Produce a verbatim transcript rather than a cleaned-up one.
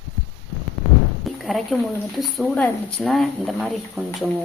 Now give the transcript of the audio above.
கரைக்கும் போது வந்துட்டு சூடாக இருந்துச்சுன்னா இந்த மாதிரி கொஞ்சம்.